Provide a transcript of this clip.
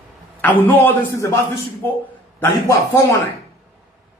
I will know all these things about these people that you are 419.